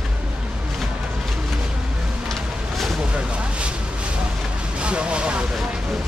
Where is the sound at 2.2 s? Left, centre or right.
Centre.